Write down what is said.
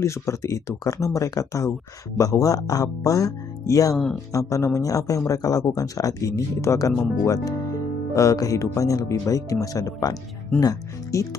Seperti itu karena mereka tahu bahwa apa yang mereka lakukan saat ini itu akan membuat kehidupannya lebih baik di masa depan. Nah, itu.